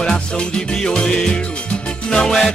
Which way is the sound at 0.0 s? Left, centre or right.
Centre.